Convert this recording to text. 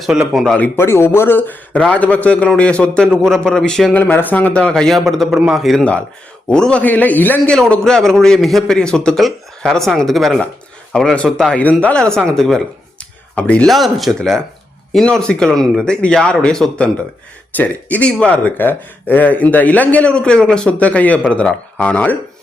சொல்ல போன்றால் இப்படி ஒவ்வொரு ராஜபக்சர்களுடைய சொத்து என்று கூறப்படுற விஷயங்களும் அரசாங்கத்தால் கையகப்படுத்தப்படுமாக இருந்தால் ஒரு வகையில் இலங்கையில் இருக்கிற அவர்களுடைய மிகப்பெரிய சொத்துக்கள் அரசாங்கத்துக்கு வரலாம். அவர்கள் சொத்தாக இருந்தால் அரசாங்கத்துக்கு வரலாம். அப்படி இல்லாத பட்சத்தில் இன்னொரு சிக்கல் ஒன்றது, இது யாருடைய சொத்துன்றது. சரி, இது இவ்வாறு இருக்க இந்த இலங்கையில் இருக்கிறவர்கள் சொத்தை கையகப்படுத்துகிறார். ஆனால்